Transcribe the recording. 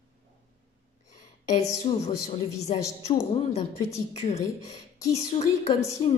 Elle s'ouvre sur le visage tout rond d'un petit curé qui sourit comme s'il